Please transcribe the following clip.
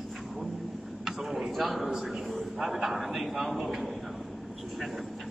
他打的那一张诺贝尔。